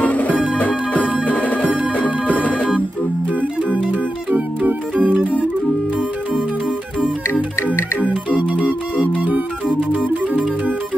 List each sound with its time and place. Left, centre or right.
0.0 s music: left
0.3 s music: right
0.6 s music: left
3.3 s music: right
4.6 s music: right
8.1 s music: right
9.2 s music: right